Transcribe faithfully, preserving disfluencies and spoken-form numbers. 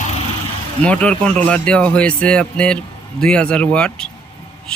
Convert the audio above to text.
Motor controller দেওয়া হয়েছে আপনার দুই হাজার ওয়াট।